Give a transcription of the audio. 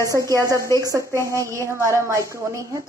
जैसा कि आज आप देख सकते हैं ये हमारा मैक्रोनी है।